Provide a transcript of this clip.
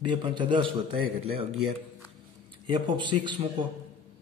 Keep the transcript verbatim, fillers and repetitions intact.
બે પંચા દસ વત્તા એક એટલે અગિયાર. F of six મૂકો.